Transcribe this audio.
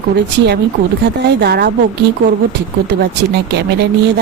করেছি আমি কলকাতায় দাঁড়াবো, কি করব ঠিক করতে পারছি না। ক্যামেরা নিয়ে।